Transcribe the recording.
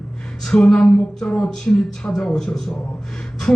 선한 목자로 친히 찾아오셔서.